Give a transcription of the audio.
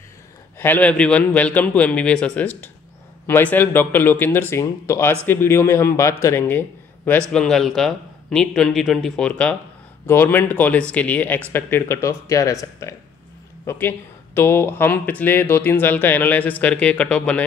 Hello everyone, welcome to MBBS Assist. Myself doctor Lokendra Singh. तो आज के video में हम बात करेंगे वेस्ट बंगाल का नीट 2024 का गवर्नमेंट कॉलेज के लिए expected cut off क्या रह सकता है। ओके, तो हम पिछले 2-3 साल का एनालिसिस करके कट ऑफ बनाए।